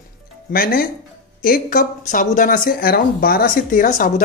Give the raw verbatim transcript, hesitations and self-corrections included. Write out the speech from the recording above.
मैंने एक कप साबूदाना से अराउंड बारह से तेरह साबूदाना।